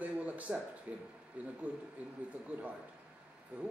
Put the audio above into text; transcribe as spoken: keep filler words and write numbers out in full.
They will accept him in a good, in, with a good heart.